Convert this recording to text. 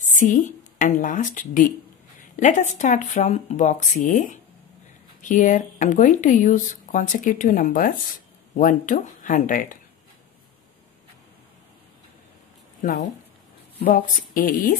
C and last D. Let us start from box A. Here I am going to use consecutive numbers 1 to 100. Now box A is